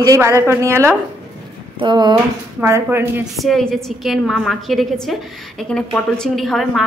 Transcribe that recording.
নিজেই বাজার করে নিয়ে এলো, তো বাজার করে নিয়ে এসছে। এই যে চিকেন মা মাখিয়ে রেখেছে, এখানে পটল চিংড়ি হবে, মা।